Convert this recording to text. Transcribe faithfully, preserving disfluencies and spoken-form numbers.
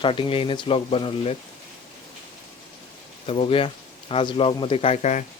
स्टार्टिंगला हिनेच व्लॉग बनवलेले आहेत. तर बघूया आज व्लॉगमध्ये काय काय.